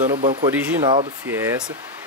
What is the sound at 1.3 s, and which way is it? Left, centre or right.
Speech, centre.